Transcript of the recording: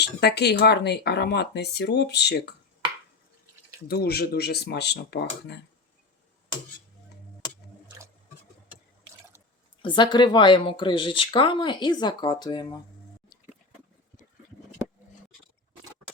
Такий гарний ароматний сиропчик. Дуже-дуже смачно пахне. Закриваємо кришечками і закатуємо.